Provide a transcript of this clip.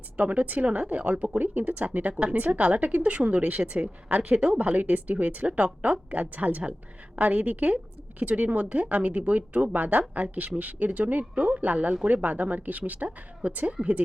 Tomato ছিল না, তাই অল্প করেই কিন্তু চাটনিটা করেছি। চাটনিটার কালারটা কিন্তু সুন্দর এসেছে আর খেতেও ভালোই টেস্টি হয়েছিল, টক টক আর ঝাল ঝাল। আর এদিকে খিচুড়ির মধ্যে আমি দিব একটু বাদাম আর কিশমিশ, এর জন্য একটু লাল লাল করে বাদাম আর কিশমিশটা হচ্ছে ভেজে।